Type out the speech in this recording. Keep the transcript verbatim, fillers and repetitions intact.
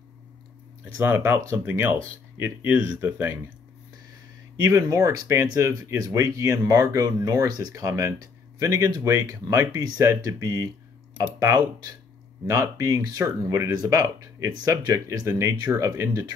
It's not about something else. It is the thing. Even more expansive is Wakean Margot Norris's comment, Finnegans Wake might be said to be about not being certain what it is about. Its subject is the nature of indeterminacy.